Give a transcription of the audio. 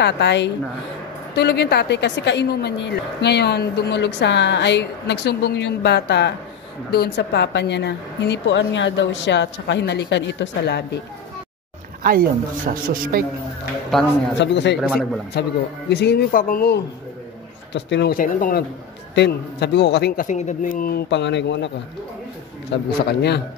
Tatay. Tulog yung tatay kasi kainuman niya. Ngayon, dumulog sa, ay, nagsumbong yung bata doon sa papa niya na hinipuan nga daw siya tsaka hinalikan ito sa labi. Ayon sa suspect, Paano nangyari? Sabi ko Paliwanag mo lang. Sabi ko, gisingin mo yung papa mo. Tapos tinanong ko siya, ilan taon ka na? 10. Sabi ko, kasing edad na yung panganay kong anak ah. Sabi ko sa kanya.